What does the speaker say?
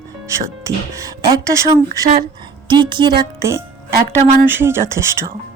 সত্যি একটা সংসার টিকিয়ে রাখতে একটা মানুষই যথেষ্ট।